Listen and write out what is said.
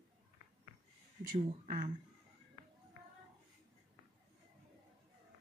જુઓ આમ.